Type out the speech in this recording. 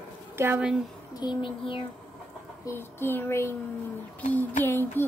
Gavin came in here. He's getting ready. PJP.